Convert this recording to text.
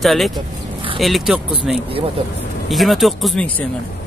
Talik 59 ming. 29. 29 ming so'm mana.